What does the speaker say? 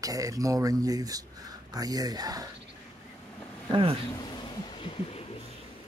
Mooring youths by you.